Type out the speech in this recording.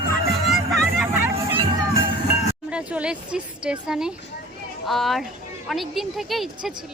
আমরা চলে এসেছি স্টেশনে। আর অনেক দিন থেকে ইচ্ছে ছিল।